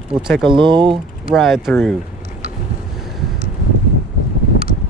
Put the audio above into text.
We'll take a little ride through.